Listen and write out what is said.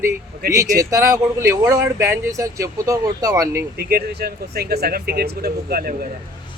ఈ చెత్తనా కొడుకులు ఎవడు వాడు బ్యాన్ చేశారు, చెప్పుతో కొడతా వాడిని. టికెట్స్ విషయానికి వస్తే ఇంకా సగం టికెట్స్ కూడా బుక్ కాలేవు కదా.